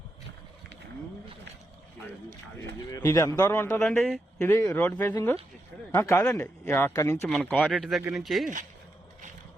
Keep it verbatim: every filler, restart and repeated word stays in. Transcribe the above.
ఇది ఎంత దూరం ఉంటుందండి ఇది రోడ్ ఫేసింగ్? కాదండి, అక్కడి నుంచి మన కారేటి దగ్గర నుంచి.